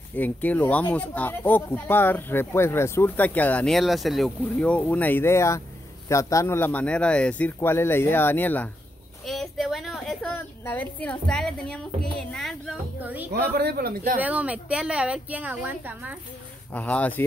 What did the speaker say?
En qué lo vamos a ocupar. Pues resulta que a Daniela se le ocurrió una idea. Tratarnos la manera de decir cuál es la idea, Daniela. Bueno, eso, a ver si nos sale, teníamos que llenarlo todito. ¿Cómo va a perder por la mitad? Y luego meterlo y a ver quién aguanta más. Ajá, así.